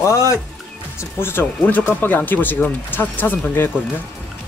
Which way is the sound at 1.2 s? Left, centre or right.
Left.